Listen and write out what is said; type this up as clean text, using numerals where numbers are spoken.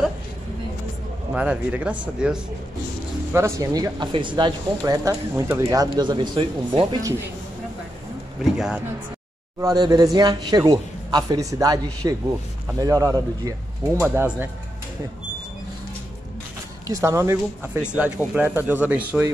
Maravilha, graças a Deus. Agora sim, amiga, a felicidade completa. Muito obrigado, Deus abençoe. Um bom apetite. Obrigado. Brother, belezinha? Chegou. A felicidade chegou. A melhor hora do dia. Uma das, né? Aqui está, meu amigo. A felicidade completa. Deus abençoe.